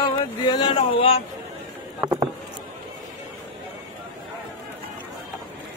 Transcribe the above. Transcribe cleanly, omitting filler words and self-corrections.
DLED howa.